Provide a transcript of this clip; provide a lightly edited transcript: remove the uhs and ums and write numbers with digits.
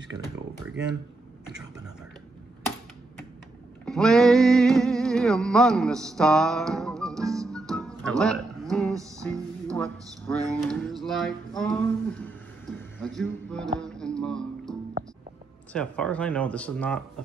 He's gonna go over again and drop another. Play among the stars. I love it. Let me see what spring is like on Jupiter and Mars. So yeah, as far as I know, this is not the